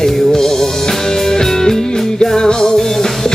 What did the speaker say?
我预告。